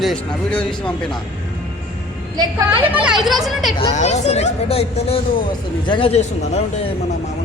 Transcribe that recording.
చేసిన వీడియో చేసి పంపిన. లేకపోతే మళ్ళీ 5 రోజుల నుండి ఎట్లా కాదు, అసలు ఎక్స్పెక్ట్ అయితలేదు. అసలు నిజంగా చేస్తుంది అలా ఉంటే మన మామూలు.